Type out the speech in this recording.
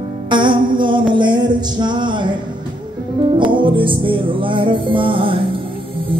I'm gonna let it shine. Oh, this little light of mine.